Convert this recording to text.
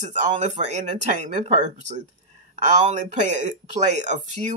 This is only for entertainment purposes. I only play a few.